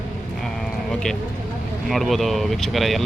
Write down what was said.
Okay, ನೋಡ್ಬೋದು ವೀಕ್ಷಕರೇ ಎಲ್ಲ.